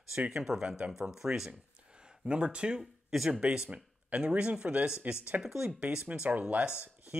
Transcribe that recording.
so you can prevent them from freezing. Number two is your basement. And the reason for this is typically basements are less heat